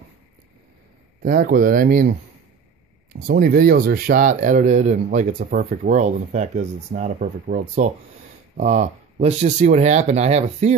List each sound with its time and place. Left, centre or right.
1.2 s speech: right
3.1 s speech: right